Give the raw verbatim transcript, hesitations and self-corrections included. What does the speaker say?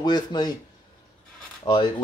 With me. Uh, it